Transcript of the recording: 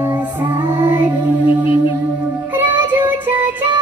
सारी. राजू चाचा.